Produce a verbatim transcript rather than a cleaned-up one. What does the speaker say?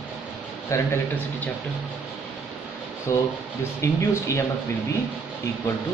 Current electricity chapter. So this induced E M F will be equal to